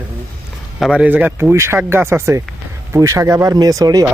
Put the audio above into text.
আবার এই জায়গায় পুঁই শাক গাছ আছে, পুঁই শাক আবার মেচড়ি।